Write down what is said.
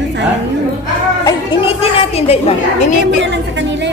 Ay, initin natin, dahil lang. Initin. Na lang sa kanila.